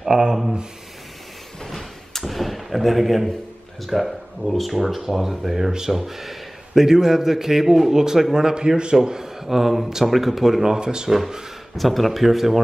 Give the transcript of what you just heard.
And then again, has got a little storage closet there. So they do have the cable, it looks like, run up here. So somebody could put an office or something up here if they wanted.